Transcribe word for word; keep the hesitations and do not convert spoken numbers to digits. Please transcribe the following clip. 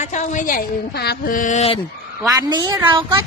ช่องแม่ใหญ่อึ่งพาเพลิน วันนี้เราก็